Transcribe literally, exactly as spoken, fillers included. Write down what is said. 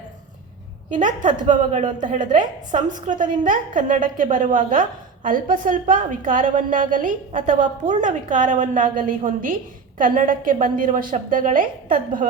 ಇನ್ನು ತದ್ಭವಗಳು ಅಂತ ಹೇಳಿದ್ರೆ, ಸಂಸ್ಕೃತದಿಂದ ಕನ್ನಡಕ್ಕೆ ಬರುವಾಗ ಅಲ್ಪ ಸ್ವಲ್ಪ ವಿಕಾರವನ್ನಾಗಲಿ ಅಥವಾ ಪೂರ್ಣ ವಿಕಾರವನ್ನಾಗಲಿ ಹೊಂದಿ ಕನ್ನಡಕ್ಕೆ ಬಂದಿರುವ ಶಬ್ದಗಳೇ ತದ್ಭವ.